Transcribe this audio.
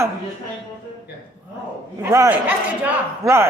You just came from there? Yeah. Oh. Right. That's their job. Right.